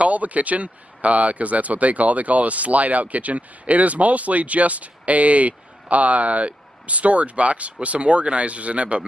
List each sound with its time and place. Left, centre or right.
0.0 s speech: right